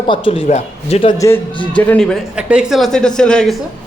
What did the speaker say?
45 ভাইয়া, যেটা নিবেন। একটা এক্সেল আছে, এটা সেল হয়ে গেছে।